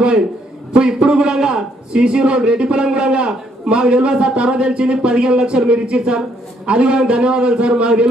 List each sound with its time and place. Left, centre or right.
0.7 s a man's voice: centre